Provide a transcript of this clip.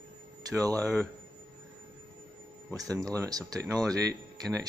to allow, within the limits of technology, connection.